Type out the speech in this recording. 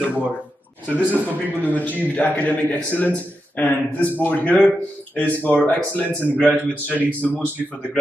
Award. So this is for people who've achieved academic excellence, and this board here is for excellence in graduate studies, so mostly for the